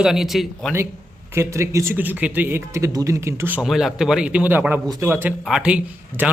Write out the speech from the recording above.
জানিয়েছে অনেক ক্ষেত্রে, কিছু কিছু ক্ষেত্রে 1 থেকে 2 দিন কিন্তু সময় লাগতে পারে। ইতিমধ্যে আপনারা বুঝতে পারছেন 8ই।